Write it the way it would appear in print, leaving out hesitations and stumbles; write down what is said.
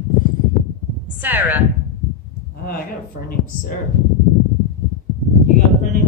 Sarah. Ah, I got a friend named Sarah. You got a friend named